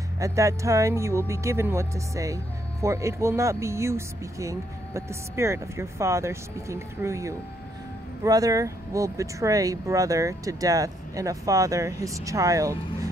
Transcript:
At that time you will be given what to say, for it will not be you speaking, but the Spirit of your Father speaking through you. Brother will betray brother to death, and a father his child.